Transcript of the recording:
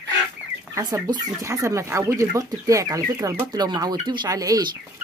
حسب، بصي انت حسب ما تعودي البط بتاعك. على فكرة البط لو ما عودتيهوش على العيش.